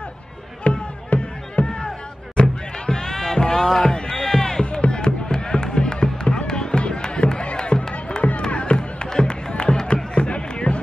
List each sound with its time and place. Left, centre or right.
0.7 s music: left
2.3 s music: left; by 3.9 s centre
3.9 s run: left
4.9 s music: left
6.2 s a sound: left
7.7 s music: left
8.2 s music: left
8.5 s music: left
8.7 s music: left
10.1 s a sound: left